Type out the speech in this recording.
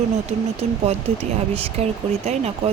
নতুন নতুন পদ্ধতি আবিষ্কার করি, তাই না?